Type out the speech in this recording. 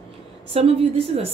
Some of you, this is a